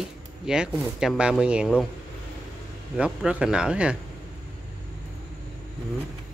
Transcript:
Giá cũng 130.000 luôn. Gốc rất là nở ha. Ừ.